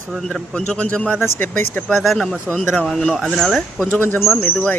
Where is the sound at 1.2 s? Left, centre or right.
Left.